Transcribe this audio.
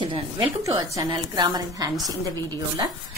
Children, welcome to our channel Grammar in Hands. இந்த வீடியோல